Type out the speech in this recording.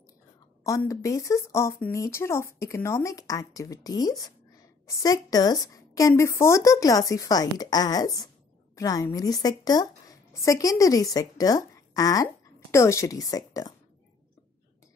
On the basis of nature of economic activities, sectors can be further classified as primary sector, secondary sector and tertiary sector.